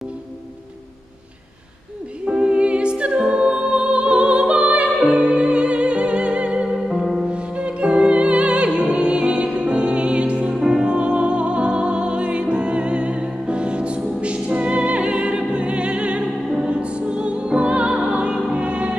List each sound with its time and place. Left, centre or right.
2.2 s music: right
6.9 s music: centre
7.2 s music: right